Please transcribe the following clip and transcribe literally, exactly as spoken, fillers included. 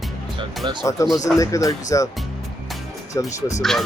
Şarkılar Atamaz'ın ne kadar güzel çalışması var.